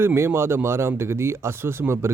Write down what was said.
மே மாதம் 6ஆம் தேதி அஸ்வசும.